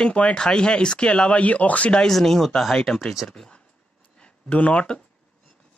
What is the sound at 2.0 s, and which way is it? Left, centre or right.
Speech, centre.